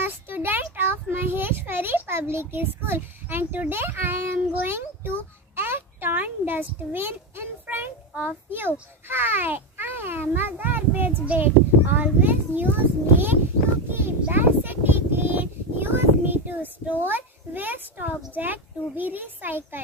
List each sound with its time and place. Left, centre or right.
0.0 s a sound: right
1.1 s a child's voice: right
5.6 s a sound: right
8.2 s a child's voice: right
10.9 s a child's voice: right
11.2 s a child's voice: right